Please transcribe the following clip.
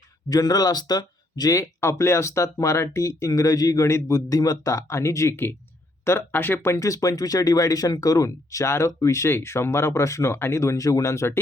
General असतं, जे आपले असतात मराठी, इंग्रजी, गणित, बुद्धिमत्ता आणि GK. तर असे 25 25चे डिवायडेशन करून चार विषय, 100 प्रश्न आणि 200 गुणांसाठी.